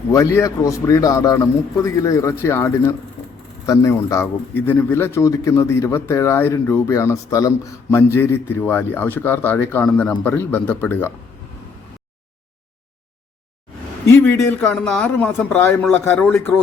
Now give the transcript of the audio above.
വലിയ cross breed ആടാണ്. 30 kilo ഇറച്ചി ആടിന് തന്നെ ഉണ്ടാകും. ഇതിന് വില ചോദിക്കുന്നത് 27,000 രൂപയാണ്. സ്ഥലം മഞ്ചേരി തിരുവാലി. ആവശ്യക്കാർ താഴെ കാണുന്ന നമ്പറിൽ ബന്ധപ്പെടുക. ഈ വീഡിയോയിൽ കാണുന്ന 6 മാസം പ്രായമുള്ള കരോളി ക്രോസ്.